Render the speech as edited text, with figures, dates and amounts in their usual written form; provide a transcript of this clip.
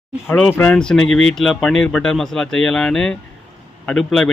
Hello friends, இன்றைக்கி வீட்டில் பன்னீர் butter masala செய்யலான்னு அடுப்பில்.